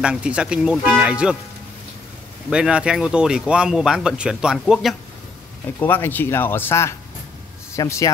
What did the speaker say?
Đằng, thị xã Kinh Môn, tỉnh Hải Dương. Bên Thế Anh ô tô thì có mua bán vận chuyển toàn quốc nhé. Đấy, cô bác anh chị nào ở xa xem xe.